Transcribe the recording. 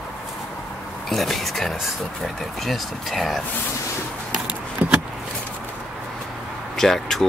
That piece kind of slipped right there, just a tad. Jaktool